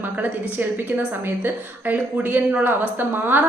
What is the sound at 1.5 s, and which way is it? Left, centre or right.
A woman's voice, right.